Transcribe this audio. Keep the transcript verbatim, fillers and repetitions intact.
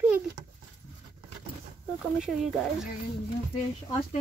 Pig. Look, let me show you guys. There's new fish. Austin.